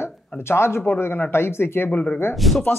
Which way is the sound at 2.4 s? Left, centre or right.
Centre.